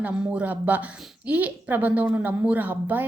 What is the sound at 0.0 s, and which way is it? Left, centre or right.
Speech, right.